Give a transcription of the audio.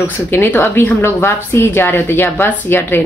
रुक सकती है, नहीं तो अभी हम लोग वापसी ही जा रहे होते, या बस या ट्रेन।